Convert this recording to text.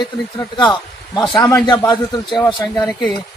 ప్రయత్నించినట్టుగా మా సామాన్య బాధితుల సేవా సంఘానికి.